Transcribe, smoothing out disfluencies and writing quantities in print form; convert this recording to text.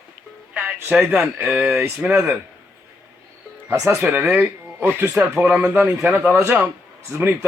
Şeyden ismi nedir? Hasan söyledi. O Turkcell programından internet alacağım. Siz bunu iptal